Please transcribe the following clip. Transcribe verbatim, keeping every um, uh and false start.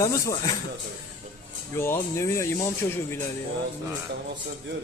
Mi? Yo abi ne bileyim, imam çocuğu Bilal ya. Tanımazsa diyor.